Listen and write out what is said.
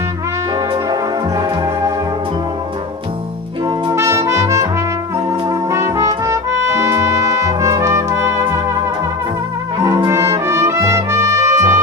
(no speech)